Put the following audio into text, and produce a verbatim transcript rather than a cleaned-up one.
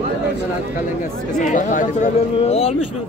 Oltmish ming.